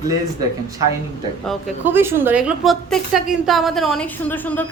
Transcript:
Glaze দেখেন, শাইনিংটা। ওকে, খুবই সুন্দর। এগুলো প্রত্যেকটা কিন্তু আমাদের অনেক সুন্দর সুন্দর।